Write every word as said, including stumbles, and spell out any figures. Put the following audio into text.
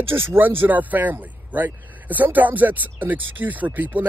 It just runs in our family, right? And sometimes that's an excuse for people.